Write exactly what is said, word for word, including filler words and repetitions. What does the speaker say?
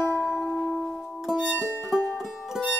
(no speech)